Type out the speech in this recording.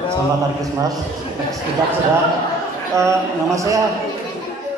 Selamat Hari Krismas. Sekejap sudah. Nama saya.